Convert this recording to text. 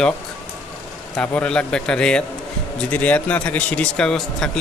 তারপরে লাগবে একটা রেত। যদি রেত না থাকে, সিরিজ কাগজ থাকলে।